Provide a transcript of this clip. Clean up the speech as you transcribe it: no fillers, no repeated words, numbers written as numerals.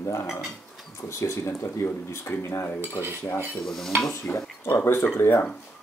Qualsiasi tentativo di discriminare che cosa sia arte e cosa non lo sia. Ora questo crea